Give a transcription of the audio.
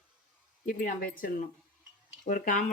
இப்படி நம்ம வச்சிடணும். ஒரு கால்.